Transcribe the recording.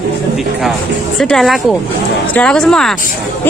Tiga. Sudah laku? Sudah laku semua?